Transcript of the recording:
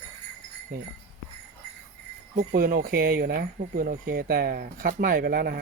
นี่ ลูกปืนโอเคอยู่นะ ลูกปืนโอเค แต่คัดใหม่ไปแล้วนะฮะ